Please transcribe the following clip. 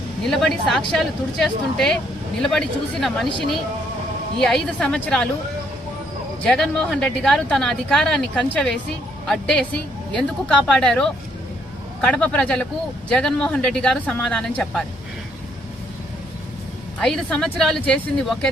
నిలబడి సాక్ష్యాలు తుడిచేస్తుంటే నిలబడి చూసిన మనిషిని ఈ 5 సంవత్సరాలు జగన్మోహన్ రెడ్డి గారు తన అధికారాన్ని కంచెవేసి అడ్డేసి ఎందుకు కాపాడారో కడప ప్రజలకు జగన్మోహన్ రెడ్డి గారు సమాధానం చెప్పాలి. 5 సంవత్సరాలు చేసింది ఒక.